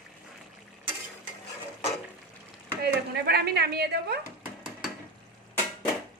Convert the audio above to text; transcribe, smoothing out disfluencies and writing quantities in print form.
এই দেখুন, এবার আমি নামিয়ে দেবো।